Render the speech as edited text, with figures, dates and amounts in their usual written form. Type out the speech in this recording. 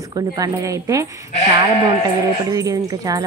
చేసుకోండి. పండగ అయితే చాలా బాగుంటుంది. రేపటి వీడియో ఇంకా చాలా.